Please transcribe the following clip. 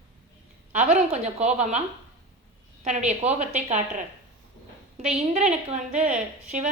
அவரும் கொஞ்சம் கோபமாக தன்னுடைய கோபத்தை காட்டுறார். இந்த இந்திரனுக்கு வந்து சிவ.